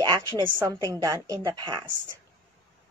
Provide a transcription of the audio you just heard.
Action is something done in the past.